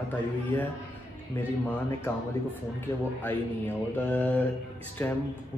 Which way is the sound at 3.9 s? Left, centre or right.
Centre.